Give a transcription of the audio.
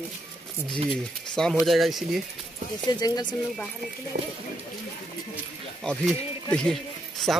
जी शाम हो जाएगा इसीलिए। जैसे जंगल से हम लोग बाहर निकलेंगे अभी देखिए शाम।